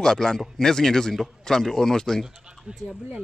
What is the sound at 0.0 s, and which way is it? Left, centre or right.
Speech, centre.